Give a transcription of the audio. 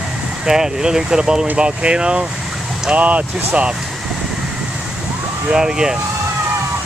Go ahead, hit it into the bubbling volcano. Ah, too soft. Do that again.